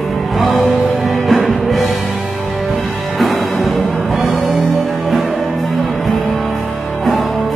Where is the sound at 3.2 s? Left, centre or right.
Centre.